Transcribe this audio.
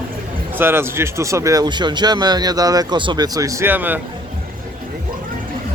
Zaraz gdzieś tu sobie usiądziemy niedaleko, sobie coś zjemy.